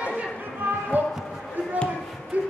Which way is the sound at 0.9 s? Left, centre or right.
Right.